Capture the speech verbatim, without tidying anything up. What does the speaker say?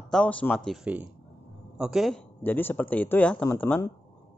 Atau Smart T V. Oke, jadi seperti itu ya teman-teman.